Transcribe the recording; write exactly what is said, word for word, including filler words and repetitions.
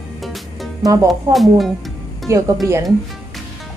มาบอกข้อมูลเกี่ยวกับเหรียญ